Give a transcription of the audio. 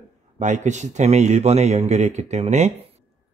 마이크 시스템의 1번에 연결했기 때문에.